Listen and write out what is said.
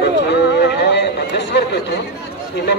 देखिए है भद्रेश्वर की टीम।